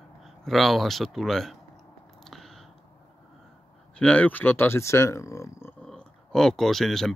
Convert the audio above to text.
Rauhassa tulee. Sinä yksi latasit sen HK Sinisen.